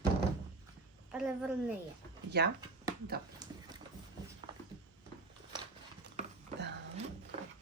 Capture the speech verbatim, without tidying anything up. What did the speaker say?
Переверни. Я? Добре. Так.